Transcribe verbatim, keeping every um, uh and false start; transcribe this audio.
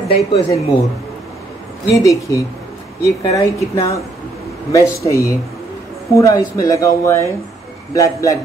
Diapers and more. ये देखिए, ये कढ़ाई कितना बेस्ट है, ये पूरा इसमें लगा हुआ है ब्लैक ब्लैक।